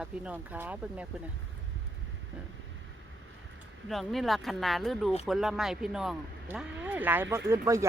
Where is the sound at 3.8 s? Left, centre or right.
Centre.